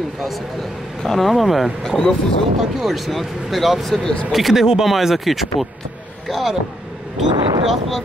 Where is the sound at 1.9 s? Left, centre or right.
Centre.